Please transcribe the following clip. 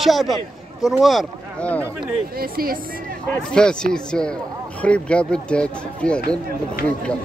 شعبة بنوار. فاسيس. فاسيس خريبكا بالذات، فعلا من خريبكا.